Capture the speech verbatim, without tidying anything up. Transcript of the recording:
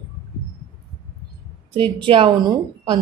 ત્રિજ્યાઓનું.